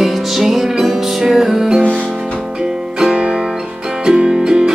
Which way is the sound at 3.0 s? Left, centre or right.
Centre.